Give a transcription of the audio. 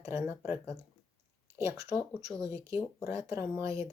Наприклад, якщо у чоловіків уретра має